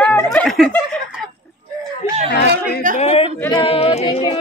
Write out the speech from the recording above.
Happy birthday.